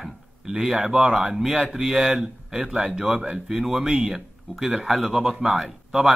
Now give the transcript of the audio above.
اللي هي عبارة عن 100 ريال، هيطلع الجواب 2100، وكده الحل ظبط معايا. طبعا.